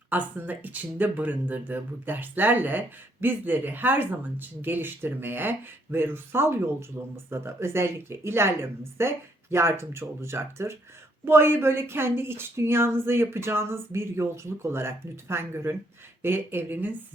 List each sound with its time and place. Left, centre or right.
0.1 s speech: right